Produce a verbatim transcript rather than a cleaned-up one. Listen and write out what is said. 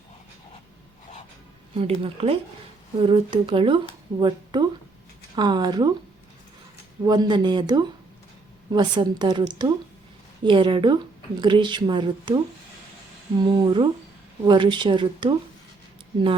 ನೋಡಿ ಮಕ್ಕಳೇ, ಋತುಗಳು ಒಟ್ಟು ಆರು. ಒಂದನೆಯದು ವಸಂತ ಋತು, ಎರಡು ಗ್ರೀಷ್ಮ ಋತು, ಮೂರು ವರುಷ ಋತು.